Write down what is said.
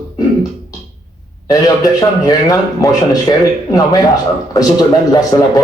Any objection? Hearing none, motion is carried. Now, may I ask? Mr. Chairman, last na lang po.